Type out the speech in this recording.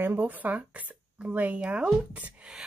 RambleFox layout.